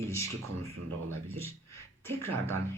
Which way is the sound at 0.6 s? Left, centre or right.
Right.